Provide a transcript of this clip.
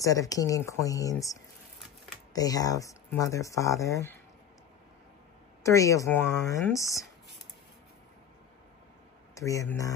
Instead of king and queens, they have mother, father. Three of Wands. Three of